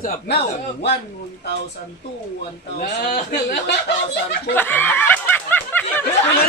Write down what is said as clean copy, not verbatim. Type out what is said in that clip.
Now, 1, 1,000, 2, 1,000, 3, 1,000, 4.